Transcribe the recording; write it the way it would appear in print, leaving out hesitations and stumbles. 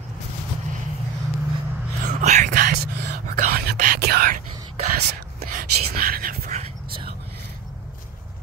Alright, guys, we're going in the backyard because she's not in the front, so.